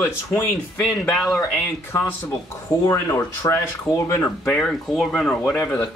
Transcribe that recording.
Between Finn Balor and Constable Corin or Trash Corbin or Baron Corbin or whatever the